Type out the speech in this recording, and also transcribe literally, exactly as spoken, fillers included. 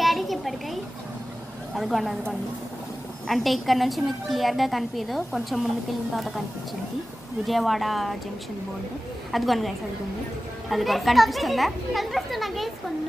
Daddy చెప్పాడు guys. అదిగోండి అదిగోండి. అంటే ఇక్కడ నుంచి మీకు క్లియర్గా కనిపించదు, కొంచెం ముందుకెళ్ళిన తర్వాత కనిపించింది విజయవాడ జంక్షన్ బోర్డు. అదిగోండి గైస్, అదిగోండి అదిగోండి, కనిపిస్తుందా? కనిపిస్తున్నా గైస్.